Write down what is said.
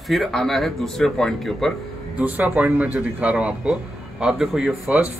फिर आना है दूसरे पॉइंट के ऊपर। दूसरा पॉइंट मैं जो दिखा रहा हूँ आपको, आप देखो ये फर्स्ट।